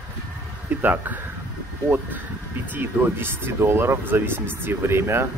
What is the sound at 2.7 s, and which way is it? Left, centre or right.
Speech, right.